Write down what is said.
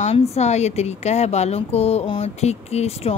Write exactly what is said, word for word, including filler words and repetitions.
सा ये तरीका है बालों को ठीक स्ट्रॉन्ग।